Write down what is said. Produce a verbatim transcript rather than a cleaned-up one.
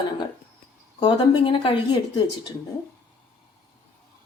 ഗോതമ്പ് ഇങ്ങനെ കഴുകി എടുത്തു വെച്ചിട്ടുണ്ട്.